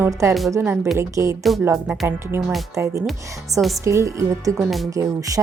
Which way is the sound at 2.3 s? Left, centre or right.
Right.